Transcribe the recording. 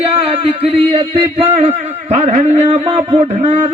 આ દીકરી હતી પણ પારણિયામાં પોઢનાર.